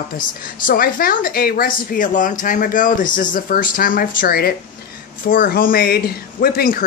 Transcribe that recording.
So I found a recipe a long time ago. This is the first time I've tried it for homemade whipping cream.